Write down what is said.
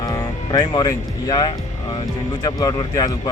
Prime orange या झेंडूच्या प्लॉटवरती आज.